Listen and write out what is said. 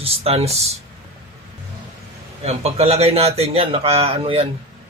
Resistance. Yan, pagkalagay natin yan, naka ano yan.